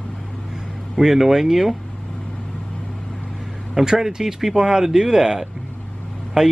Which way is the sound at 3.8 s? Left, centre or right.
Centre.